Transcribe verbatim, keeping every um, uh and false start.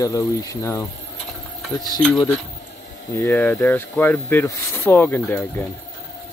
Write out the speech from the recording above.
Yellowish now. Let's see what it... Yeah, there's quite a bit of fog in there again.